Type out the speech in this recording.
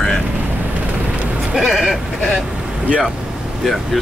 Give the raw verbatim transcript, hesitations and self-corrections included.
At. Yeah, yeah, you're.